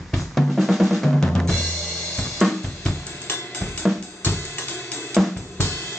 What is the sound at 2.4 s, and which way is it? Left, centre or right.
Drum kit, centre.